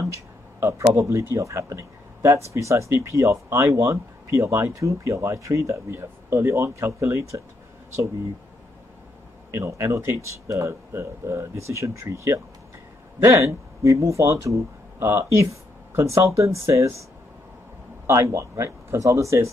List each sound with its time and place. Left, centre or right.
0.6 s speech: right
9.5 s speech: right
18.0 s speech: right